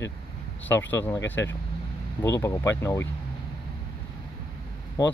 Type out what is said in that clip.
Сам что-то накосячил. Буду покупать новый. Вот.